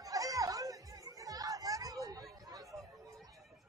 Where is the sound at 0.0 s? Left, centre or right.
Right.